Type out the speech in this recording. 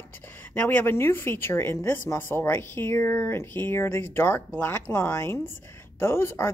Now we have a new feature in this muscle right here and here, these dark black lines. Those are